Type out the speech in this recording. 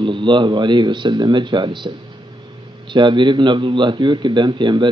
Sallallahu aleyhi ve selleme calisen. Cabir ibn Abdullah diyor ki ben Peygamber